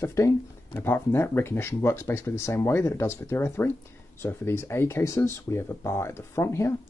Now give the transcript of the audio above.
15. And apart from that, recognition works basically the same way that it does for TheraThree. So for these A cases, we have a bar at the front here.